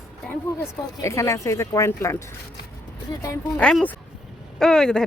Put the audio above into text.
এখানে আছে এই যে কয়েন প্লান্ট। ওই যে দেখেন।